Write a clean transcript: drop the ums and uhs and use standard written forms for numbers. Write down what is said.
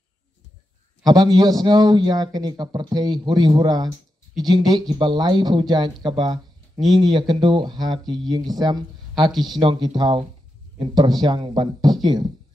Habang ïohsngew ïa kane ka pyrthei huri hura, ki jingdih kiba laiphew jait kaba ngi ïakynduh ha ki ïing ki sem, ha ki shnong ki thaw, ngin pyrshang ban phikir.